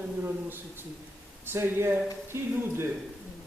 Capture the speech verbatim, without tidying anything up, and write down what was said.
Мироносиці. Це є ті люди,